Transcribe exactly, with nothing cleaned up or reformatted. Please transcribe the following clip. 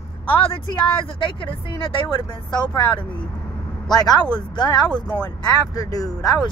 All the T Is, if they could have seen it, they would have been so proud of me. Like, I was gun, I was going after dude. I was.